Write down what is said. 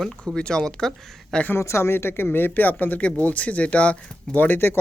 খুবই চমৎকার। এখন হচ্ছে আমি এটাকে মেপে আপনাদেরকে বলছি যেটা বডিতে।